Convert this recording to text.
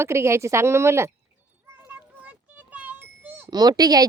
बकरी घ्यायची सांग ना मला. मोठी घ्यायची.